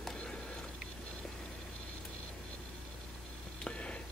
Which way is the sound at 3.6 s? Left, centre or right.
Left.